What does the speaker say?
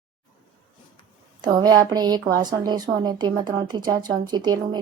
તો હવે આપણે એક વાસણ લેશું અને તેમાં 3થી 4 ચમચી તેલ ઉમેરી.